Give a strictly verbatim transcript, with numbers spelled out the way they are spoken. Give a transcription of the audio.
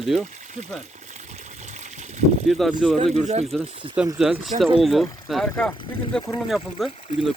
Diyor. Süper. Bir daha videolarda görüşmek Sistem güzel. üzere. Sistem güzel. İşte oğlu. Sistem çok güzel. He, Harika. Bir günde kurulum yapıldı. Bir günde.